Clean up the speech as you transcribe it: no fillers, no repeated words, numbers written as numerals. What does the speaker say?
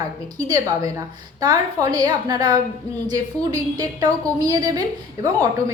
থাকবে, খিদে পাবে না। তার ফলে আপনারা যে ফুড ইনটেকটাও কমিয়ে দেবেন এবং।